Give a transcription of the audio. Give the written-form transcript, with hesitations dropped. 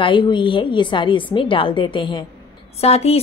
हुई है ये सारी इसमें डाल देते हैं। साथ ही।